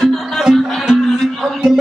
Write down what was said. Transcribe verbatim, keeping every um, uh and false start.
I'm the